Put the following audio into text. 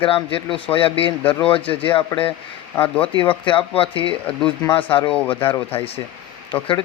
ગ્રામ જેટલું સોયાબીન દરરોજ જે આપણે દોતી વખતે આપવાથી દૂધમાં સારો એવો વધારો થાય છે. તો ખેડૂત.